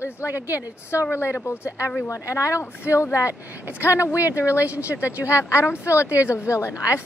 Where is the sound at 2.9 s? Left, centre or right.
Left.